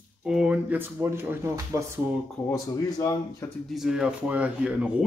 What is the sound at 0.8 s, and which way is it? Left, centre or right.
Speech, right.